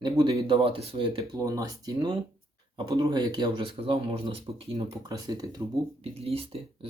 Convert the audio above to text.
Не буде віддавати своє тепло на стіну. А по-друге, як я вже сказав, можна спокійно покрасити трубу, підлізти.